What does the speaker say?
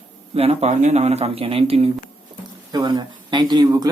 வேணா பாருங்க, நான் வேணா காமிக்கேன். நைன்த்து நியூ பாருங்க, நைன்த்து நியூ புக்கில்.